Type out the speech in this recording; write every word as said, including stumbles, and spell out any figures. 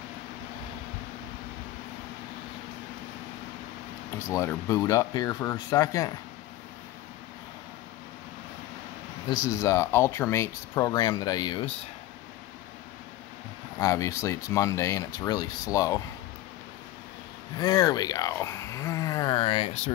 Just let her boot up here for a second. This is uh, Ultramate's the program that I use. Obviously it's Monday and it's really slow. There we go. Alright, so